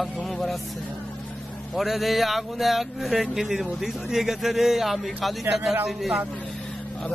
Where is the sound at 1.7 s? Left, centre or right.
Centre.